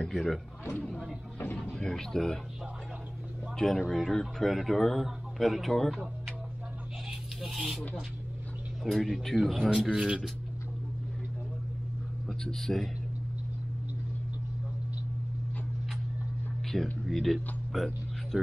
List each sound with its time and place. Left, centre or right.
0.0 s a man's voice: centre
3.5 s a man's voice: centre
7.1 s music: centre
8.8 s a man's voice: centre
9.8 s speech: centre
12.3 s speech: centre
16.7 s speech: centre